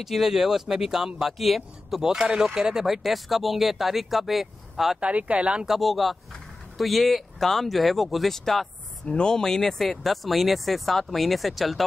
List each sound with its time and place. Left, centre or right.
0.0 s speech: centre
5.0 s speech: right
5.7 s speech: centre
9.0 s speech: centre